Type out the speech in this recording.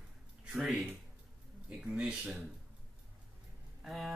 3. Ignition.